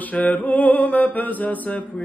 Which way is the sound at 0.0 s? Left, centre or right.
Left.